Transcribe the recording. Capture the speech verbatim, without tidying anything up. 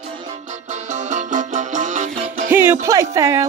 He'll play fair.